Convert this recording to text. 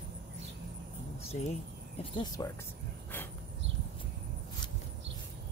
We'll see if this works.